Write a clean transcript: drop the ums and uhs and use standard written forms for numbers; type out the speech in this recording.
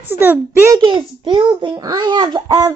That's the biggest building I have ever.